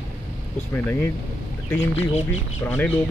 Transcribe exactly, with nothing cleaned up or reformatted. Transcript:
उसमें नई टीम भी होगी, पुराने लोग।